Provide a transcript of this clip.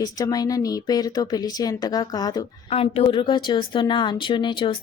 ఇష్టమైన నీ పేరుతో పిలిచేంతగా కాదు అంటూ గుర్రుగా చూస్తున్న అంశునే చూస్తూ.